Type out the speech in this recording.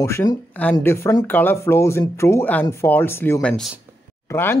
Motion and different color flows in true and false lumens.